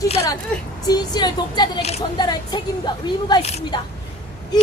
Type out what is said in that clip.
기자란 진실을 독자들에게 전달할 책임과 의무가 있습니다.